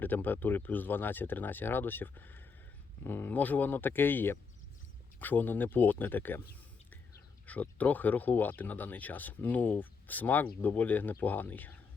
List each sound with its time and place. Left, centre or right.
0.0 s speech: centre
7.4 s speech: centre